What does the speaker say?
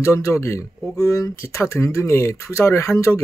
안전적인 혹은 기타 등등의 투자를 한 적이